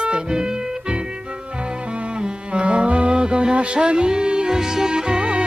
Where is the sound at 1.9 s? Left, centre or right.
Right.